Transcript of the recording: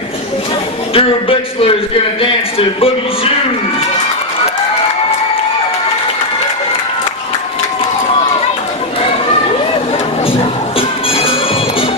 Drew Bixler is going to dance to Boogie Shoes.